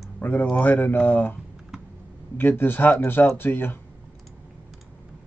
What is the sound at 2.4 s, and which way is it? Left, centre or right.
Speech, left.